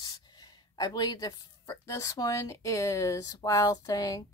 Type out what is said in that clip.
I believe this one is Wild Thing.